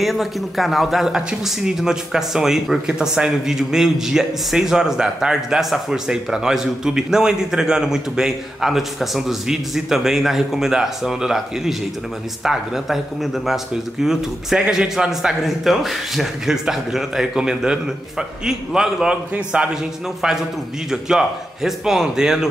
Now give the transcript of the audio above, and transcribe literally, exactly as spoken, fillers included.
Aqui no canal, dá, ativa o sininho de notificação aí, porque tá saindo vídeo meio-dia e seis horas da tarde. Dá essa força aí pra nós. O YouTube não ainda entregando muito bem a notificação dos vídeos e também na recomendação do daquele jeito, né, mano? O Instagram tá recomendando mais coisas do que o YouTube. Segue a gente lá no Instagram então, já que o Instagram tá recomendando, né? E logo, logo, quem sabe a gente não faz outro vídeo aqui, ó, respondendo.